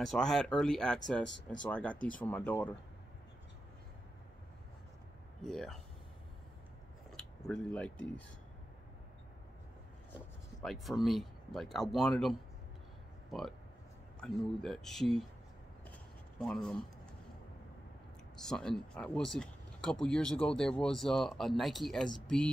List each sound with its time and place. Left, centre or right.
0.0 s speech: centre
1.2 s speech: left
1.6 s speech: centre
2.0 s speech: left
2.2 s speech: centre
5.4 s speech: centre
7.1 s speech: centre
10.1 s speech: centre
16.3 s speech: centre
18.3 s speech: centre